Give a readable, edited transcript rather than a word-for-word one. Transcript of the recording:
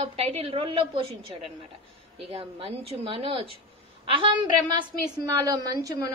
Title రోల్లో పోషించాడు అనమాట. ఇక మంచు మనోజ్ అహం బ్రహ్మాస్మి సినిమాలో మంచు మనోజ్.